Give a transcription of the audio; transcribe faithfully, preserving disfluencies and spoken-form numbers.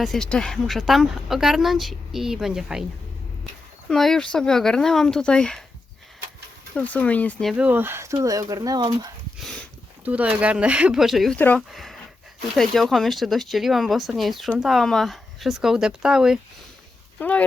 Teraz jeszcze muszę tam ogarnąć i będzie fajnie. No już sobie ogarnęłam tutaj. Tu w sumie nic nie było. Tutaj ogarnęłam. Tutaj ogarnę, może jutro. Tutaj działchom jeszcze dościeliłam, bo ostatnio je sprzątałam, a wszystko udeptały. No i